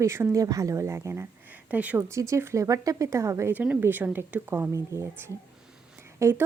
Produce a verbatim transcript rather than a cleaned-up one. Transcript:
বেসন দিয়ে ভালোও লাগে না, তাই সবজির যে ফ্লেভারটা পেতে হবে এই জন্য বেসনটা একটু কমই দিয়েছি। এই তো।